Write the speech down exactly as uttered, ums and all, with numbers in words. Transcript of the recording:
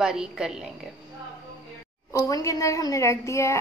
बारीक कर लेंगे। ओवन के अंदर हमने रख दिया है।